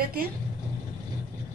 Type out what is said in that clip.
लेते हैं।